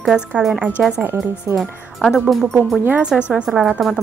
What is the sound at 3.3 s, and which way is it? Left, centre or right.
Speech, centre.